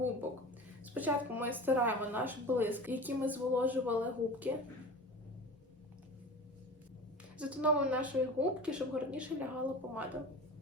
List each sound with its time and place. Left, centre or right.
0.9 s a woman's voice: centre
7.3 s a woman's voice: centre